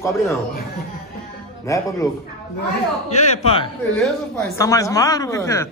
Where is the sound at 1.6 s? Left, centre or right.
Centre.